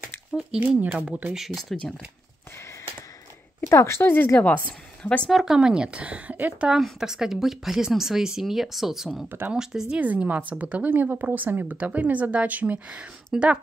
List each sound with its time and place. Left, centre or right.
0.6 s speech: right
0.9 s speech: right
1.3 s speech: centre
3.6 s speech: left
4.0 s speech: left
5.0 s speech: left
5.3 s speech: centre; by 6.7 s right
6.8 s a woman's voice: centre
9.8 s speech: right